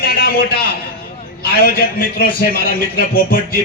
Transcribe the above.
નાના મોટા આયોજક મિત્રો છે, મારા મિત્ર પોપટજી.